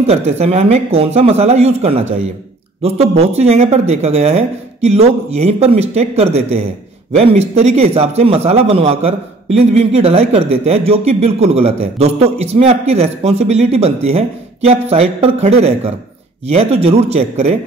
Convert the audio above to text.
करते समय हमें कौन सा मसाला यूज करना चाहिए? दोस्तों बहुत सी जगह पर देखा गया है कि लोग यहीं पर मिस्टेक कर देते हैं। वह मिस्त्री के हिसाब से मसाला बनवाकर प्लिंथ बीम की ढलाई कर देते हैं, जो कि बिल्कुल गलत है। दोस्तों इसमें आपकी रेस्पॉन्सिबिलिटी बनती है कि आप साइट पर खड़े रहकर यह तो जरूर चेक करें।